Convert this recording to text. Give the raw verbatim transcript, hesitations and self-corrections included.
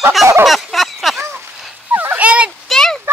Jamen, det.